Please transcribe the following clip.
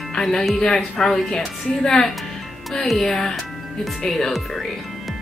I know you guys probably can't see that, but yeah, it's 8:03.